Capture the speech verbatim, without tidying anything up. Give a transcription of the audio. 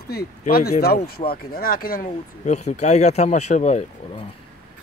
პადეს დაუშვა აქედან, აქედან მოუწია. მე ხვდი, კაი გათამაშება იყო რა.